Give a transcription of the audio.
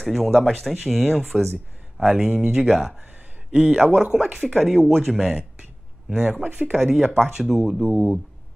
Que eles vão dar bastante ênfase ali em Midgar. E agora, como é que ficaria o world map? Né? Como é que ficaria a parte do